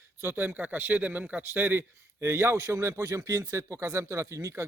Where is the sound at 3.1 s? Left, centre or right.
Right.